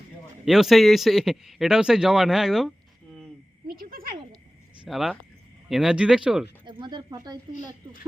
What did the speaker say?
এও সেই, এটাও সেই জওয়ান, হ্যাঁ একদম। মিঠু কোথায় গেল? সারা এনার্জি দেখছো ওর? আমাদের ফটোই তুল একটু।